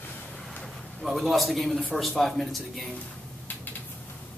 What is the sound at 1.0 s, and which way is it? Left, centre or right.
Speech, centre.